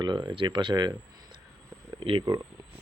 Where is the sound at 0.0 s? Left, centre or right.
Right.